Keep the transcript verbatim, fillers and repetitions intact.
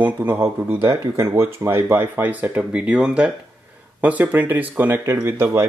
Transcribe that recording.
Want to know how to do that, you can watch my Wi-Fi setup video on that. Once your printer is connected with the Wi-Fi,